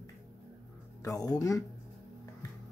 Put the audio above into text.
Da oben.